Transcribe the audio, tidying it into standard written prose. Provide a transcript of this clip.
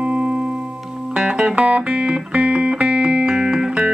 (no speech)